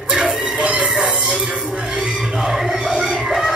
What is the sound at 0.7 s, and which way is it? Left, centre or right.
Music, right.